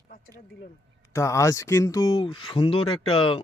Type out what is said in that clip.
বাচ্চাটা দিল না। তা আজ কিন্তু সুন্দর একটা।